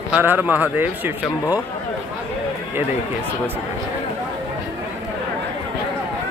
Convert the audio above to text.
हर हर महादेव शिव शंभो। ये देखिए सुबह सुबह।